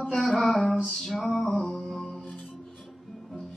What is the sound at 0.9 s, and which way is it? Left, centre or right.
Music, centre.